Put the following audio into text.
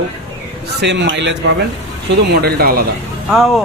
Same mileage পাবেন, শুধু মডেলটা আলাদা।